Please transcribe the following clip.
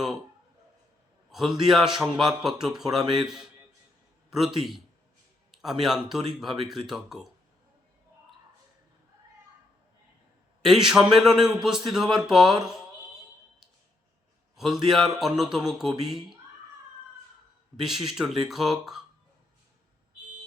হলদিয়া সংবাদপত্র ফোরামের প্রতি আমি আন্তরিকভাবে কৃতজ্ঞ। এই সম্মেলনে উপস্থিত হবার পর হলদিয়ার অন্যতম কবি, বিশিষ্ট লেখক।